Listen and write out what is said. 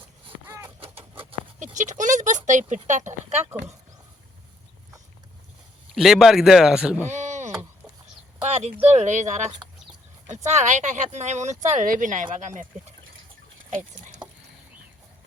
हे चिटकूनच बसतंय पीठ ताटाला, का करू? लय बारीक दळ असेल मग. बारीक दळलंय जरा आणि चाळाय का ह्यात नाही म्हणून चाळलंय बी नाही बघा मी पीठ, काहीच नाही.